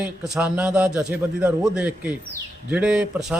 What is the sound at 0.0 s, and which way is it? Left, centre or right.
Speech, centre.